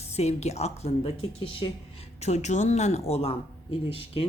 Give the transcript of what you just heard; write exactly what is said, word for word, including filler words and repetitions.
Sevgi aklındaki kişi, çocuğunla olan ilişkin.